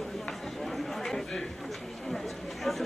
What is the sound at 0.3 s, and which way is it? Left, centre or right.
Chatter, centre.